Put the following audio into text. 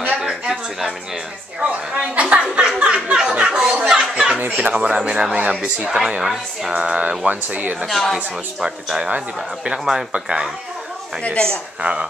Ito yung kitchen namin ngayon. Ayan. Ito na yung pinakamarami namin bisita ngayon. Once a year, nagki-Christmas party tayo. Ah, di ba? Pinakamaraming pagkain, I guess. Oo.